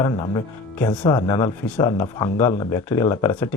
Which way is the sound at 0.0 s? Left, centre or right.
Centre.